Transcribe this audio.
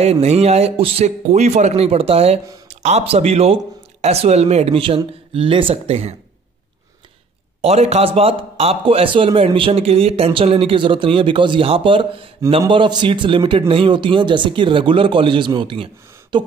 नहीं आए उससे कोई फर्क नहीं पड़ता है, आप सभी लोग SOL में एडमिशन ले सकते हैं। और एक खास बात, आपको SOL में एडमिशन के लिए टेंशन लेने की जरूरत नहीं है, because यहाँ पर number of seats limited नहीं होती हैं जैसे कि रेगुलर कॉलेजेस में होती हैं। तो